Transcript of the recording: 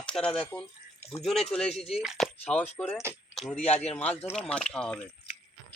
বাচ্চারা দেখুন, দুজনে চলে এসেছি সাহস করে নদী, আজকের মাছ ধরবো, মাছ খাওয়া হবে।